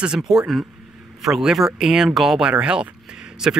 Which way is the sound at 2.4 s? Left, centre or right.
Centre.